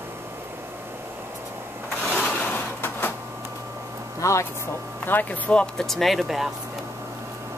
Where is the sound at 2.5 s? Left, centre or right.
Left.